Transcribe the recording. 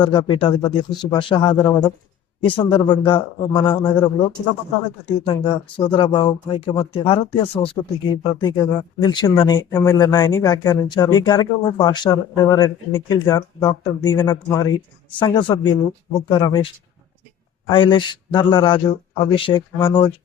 దర్గా పీఠాధిపతి హుస్సు బాషా హాజరవడం. ఈ సందర్భంగా మన నగరంలో కుల మతాలకు అతీతంగా సోదరభావం, ఐకమత్యం భారతీయ సంస్కృతికి ప్రతీకగా నిలిచిందని ఎమ్మెల్యే నాయని వ్యాఖ్యానించారు. ఈ కార్యక్రమంలో pastor reverend Nikhil John, doctor Deevena Kumari, సంఘ సభ్యులు బుక్క రమేష్, ఐలేష్, దర్లరాజు, అభిషేక్, మనోజ్.